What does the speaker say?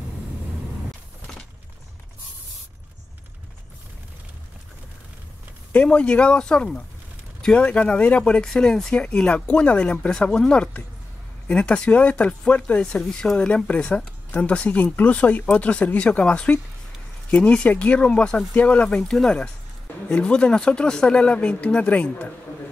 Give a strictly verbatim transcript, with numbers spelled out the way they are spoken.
Hemos llegado a Osorno, ciudad ganadera por excelencia y la cuna de la empresa Bus Norte. En esta ciudad está el fuerte del servicio de la empresa, tanto así que incluso hay otro servicio Camasuite que inicia aquí rumbo a Santiago a las veintiuna horas. El bus de nosotros sale a las veintiuna treinta.